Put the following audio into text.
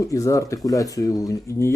І за артикуляцією.